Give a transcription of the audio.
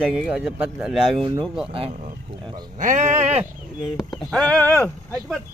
Kok cepet lah ngono kok. Gombal. Ayo, ayo, ayo, ayo cepet.